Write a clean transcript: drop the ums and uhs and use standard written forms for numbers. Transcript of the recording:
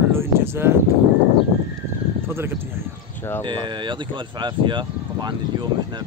كله إنجازات. تفضل يا كابتن يحيى. ان شاء الله. يعطيكم الف عافية. طبعا اليوم إحنا.